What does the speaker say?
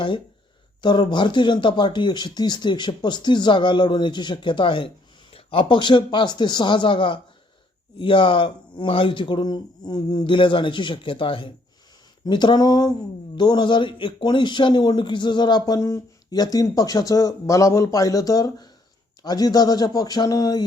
आहे, तर भारतीय जनता पार्टी 130 ते 135 जागा लढवण्याची शक्यता आहे. अपक्ष 5 ते 6 जागा या महायुतीकडून दिल्या जाण्याची शक्यता आहे. मित्रांनो, 2019च्या निवडणुकीचं जर आपण या तीन पक्षाचं बलाबल पाहिलं तर अजितदादाच्या पक्षानं.